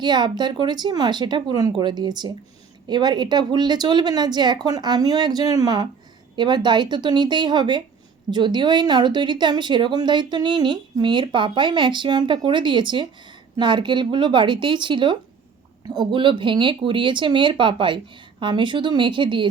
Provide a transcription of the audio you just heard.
গিয়ে আবদার করেছি, মা সেটা পূরণ করে দিয়েছে। এবার এটা ভুললে চলবে না যে এখন আমিও একজনের মা, এবার দায়িত্ব তো নিতেই হবে। যদিও এই নাড়ু তৈরিতে আমি সেরকম দায়িত্ব নিইনি, মেয়ের পাপাই ম্যাক্সিমামটা করে দিয়েছে। নারকেলগুলো বাড়িতেই ছিল, ওগুলো ভেঙে কুড়িয়েছে মেয়ের পাপাই, আমি শুধু মেখে দিয়েছি।